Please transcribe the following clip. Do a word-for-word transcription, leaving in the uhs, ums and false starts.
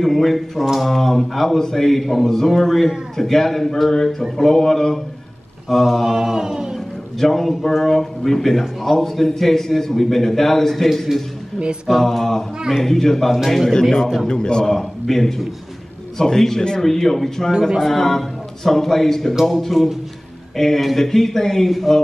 Went from, I would say, from Missouri to Gatlinburg to Florida, uh, Jonesboro. We've been to Austin, Texas. We've been to Dallas, Texas. Mexico. Uh, man, you just about name it, we almost uh, been to. So each and every year, we trying to find some place to go to. And the key thing of